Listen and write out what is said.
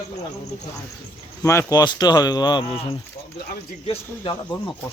মায়ের কষ্ট হবে গো বাবা, বুঝো না। আমি জিজ্ঞেস করি দাদা, বল না।